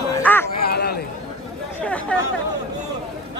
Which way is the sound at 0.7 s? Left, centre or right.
Left.